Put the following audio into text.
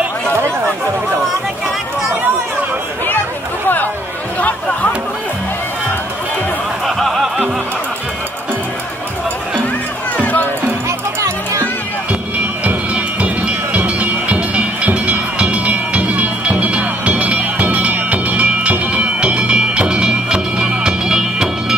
誰かの演奏見た。